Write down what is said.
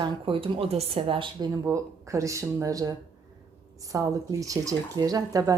Koydum. O da sever benim bu karışımları, sağlıklı içecekleri. Hatta ben